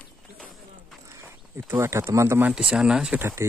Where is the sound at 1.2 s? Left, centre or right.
Right.